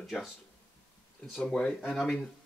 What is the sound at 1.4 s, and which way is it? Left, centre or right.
Speech, centre.